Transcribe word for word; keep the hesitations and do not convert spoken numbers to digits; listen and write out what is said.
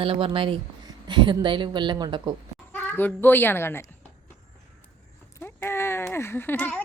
എന്നെല്ലാം പറഞ്ഞാൽ എന്തായാലും വെല്ലം കൊണ്ടക്കും. ഗുഡ് ബോയ് ആണ് കണ്ണൻ.